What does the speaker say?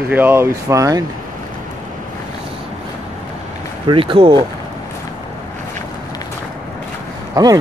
You always find. Pretty cool. I'm going to